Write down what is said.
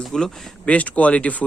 গুলো best quality full.